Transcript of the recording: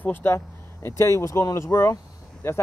Stuff and tell you what's going on in this world. That's